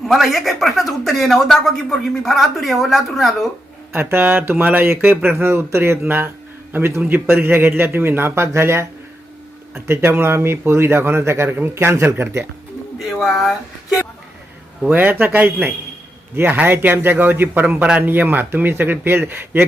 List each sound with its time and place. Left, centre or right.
0.0 s speech: centre
3.9 s a man's voice: right
13.0 s speech: centre
14.8 s a man's voice: right